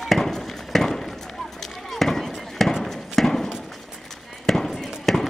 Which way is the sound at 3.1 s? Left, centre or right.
Centre.